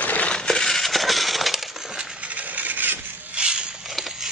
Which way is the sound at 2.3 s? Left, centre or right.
Right.